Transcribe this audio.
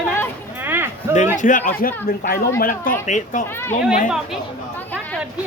ดึงเชือกเอาเชือกดึงไปล้มไว้แล้วเกาะเตะเกาะล้มไว้ บอกดิถ้าเกิดพี่